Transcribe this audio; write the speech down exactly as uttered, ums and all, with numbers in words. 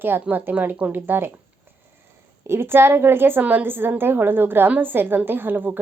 ಆತ್ಮಹತ್ಯೆ ಮಾಡಿಕೊಂಡಿದ್ದಾರೆ. ಈ ವಿಚಾರಗಳಿಗೆ ಸಂಬಂಧಿಸಿದಂತೆ ಹೊಳಲು ಗ್ರಾಮ ಸೇರಿದಂತೆ ಹಲವು.